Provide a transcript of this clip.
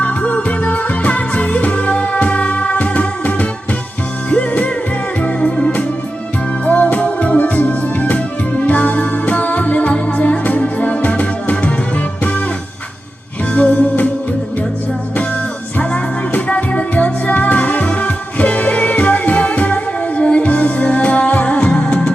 후회는 하지마. 그래도 오로지 나만의 남자 남자 남자, 행복을 꿈꾸는 여자, 사랑을 기다리는 여자, 그런 여자 여자 여자.